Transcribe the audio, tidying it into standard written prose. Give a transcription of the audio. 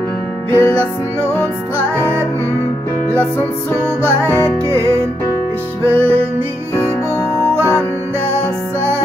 Wir lassen uns treiben, lass uns so weit gehen. Ich will nie woanders sein.